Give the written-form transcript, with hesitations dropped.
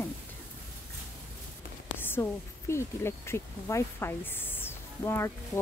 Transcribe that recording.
Sofit electric Wi-Fi smart.